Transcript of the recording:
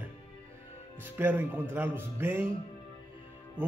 Espero encontrá-los bem.